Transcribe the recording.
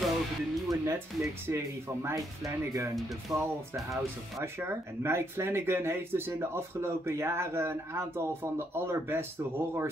Over de nieuwe Netflix-serie van Mike Flanagan, The Fall of the House of Usher. En Mike Flanagan heeft dus in de afgelopen jaren een aantal van de allerbeste horror